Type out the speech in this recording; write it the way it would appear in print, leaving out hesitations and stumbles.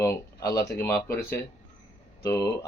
এবং আল্লাহ থেকে মাফ করেছে। তো।